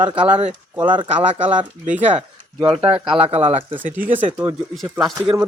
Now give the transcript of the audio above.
কলার কালা কালার দেখা জলটা কালা কালা লাগতেছে, ঠিক আছে। তো সে প্লাস্টিকের মধ্যে।